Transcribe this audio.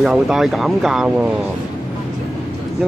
又大減價喎。